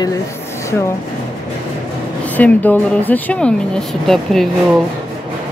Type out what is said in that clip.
Все. 7 долларов. Зачем он меня сюда привел?